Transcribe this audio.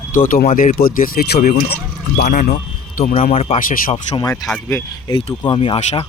তো তোমাদের উদ্দেশ্যে ছবিগুলো বানানো, তোমরা আমার পাশে সব সময় থাকবে, এইটুকু আমি আশা।